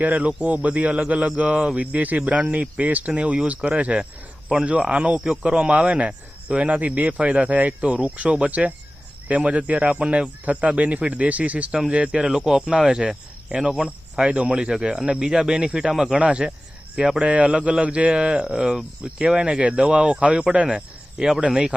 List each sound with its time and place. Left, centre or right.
0.0 s speech: right; by 16.1 s centre
16.1 s speech: right
16.9 s speech: centre
17.2 s speech: right